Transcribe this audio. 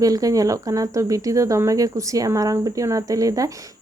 ᱜᱮ ᱧᱮᱞᱚᱜ ᱠᱟᱱᱟ᱾ ᱛᱚ ᱵᱤᱴᱤ ᱫᱚ ᱫᱚᱢᱮ ᱜᱮ ᱠᱩᱥᱤᱭᱟᱜᱼᱟ, ᱢᱟᱨᱟᱝ ᱵᱤᱴᱤ, ᱚᱱᱟᱛᱮ ᱞᱟᱹᱭᱫᱟᱭ᱾